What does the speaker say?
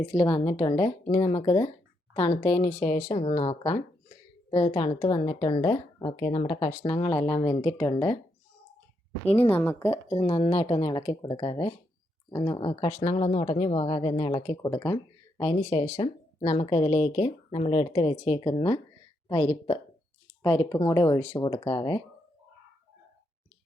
Whistle വന്നിട്ടുണ്ട്. ഇനി നമുക്കിത് തണുത്തതിന് ശേഷം ഒന്ന് നോക്കാം. ഇപ്പോൾ ഇത് തണുത്ത് വന്നിട്ടുണ്ട്. ഓക്കെ, നമ്മുടെ കഷ്ണങ്ങളെല്ലാം വെന്തിട്ടുണ്ട്. ഇനി നമുക്ക് ഇത് നന്നായിട്ടൊന്ന് ഇളക്കി കൊടുക്കാവേ. ഒന്ന് കഷ്ണങ്ങളൊന്നും ഉടഞ്ഞു പോകാതെ ഒന്ന് ഇളക്കി കൊടുക്കാം. അതിന് ശേഷം നമുക്കതിലേക്ക് നമ്മൾ എടുത്ത് വെച്ചേക്കുന്ന പരിപ്പും കൂടെ ഒഴിച്ച് കൊടുക്കാവേ.